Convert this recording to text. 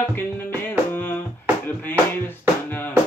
In the middle, and the pain is thunder.